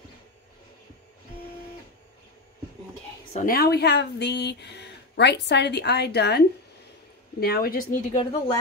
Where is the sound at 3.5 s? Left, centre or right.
Left.